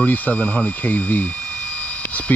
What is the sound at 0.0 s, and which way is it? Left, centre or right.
Speech, left.